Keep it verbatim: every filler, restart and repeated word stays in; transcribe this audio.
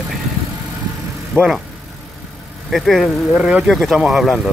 Bueno, este es el R ocho que estamos hablando.